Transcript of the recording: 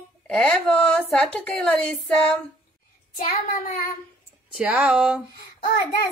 Evo, sačekaj, Larisa. Ćao, mama. Ćao. O, da,